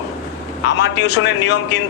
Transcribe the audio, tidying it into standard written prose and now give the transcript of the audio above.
আমার টিউশনের নিয়ম কিন্তু।